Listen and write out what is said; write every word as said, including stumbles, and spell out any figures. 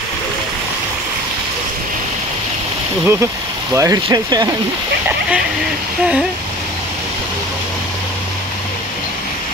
भय।